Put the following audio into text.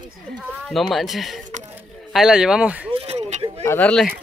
No manches. Ahí la llevamos. A darle.